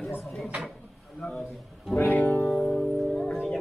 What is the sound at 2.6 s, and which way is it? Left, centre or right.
Music, centre.